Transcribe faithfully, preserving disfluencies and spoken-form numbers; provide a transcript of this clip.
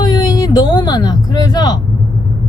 요인이 너무 많아. 그래서.